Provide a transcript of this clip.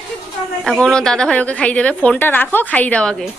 এখন ও দাদা ভাই ওকে খাইয়ে দেবে। ফোনটা রাখো, খাইয়ে দাও আগে।